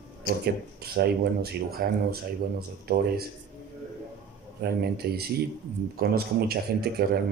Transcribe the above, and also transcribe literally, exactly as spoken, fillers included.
Porque pues, hay buenos cirujanos, hay buenos doctores, realmente, y sí, conozco mucha gente que realmente.